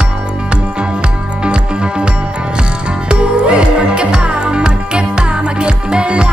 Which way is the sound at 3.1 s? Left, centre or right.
Right.